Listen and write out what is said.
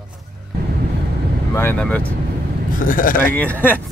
Majdnem 5. Megint.